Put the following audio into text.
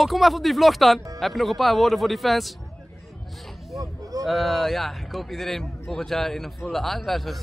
Kom even op die vlog dan. Heb je nog een paar woorden voor die fans? Ja, ik hoop iedereen volgend jaar in een volle Adelaar.